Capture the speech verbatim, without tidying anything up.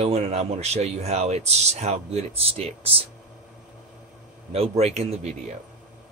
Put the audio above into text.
And I'm gonna show you how it's how good it sticks. No break in the video.